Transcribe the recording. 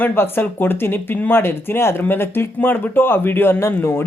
ಬಾಕ್ಸಲ್ಲಿ ಕೊಡ್ತೀನಿ, ಪಿನ್ ಮಾಡಿರ್ತೀನಿ. ಅದ್ರ ಮೇಲೆ ಕ್ಲಿಕ್ ಮಾಡಿಬಿಟ್ಟು ಆ ವಿಡಿಯೋನ ನೋಡಿ.